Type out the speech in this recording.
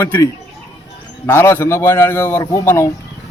మంత్రి నారా చంద్రబాబు నాయుడు గారి వరకు మనం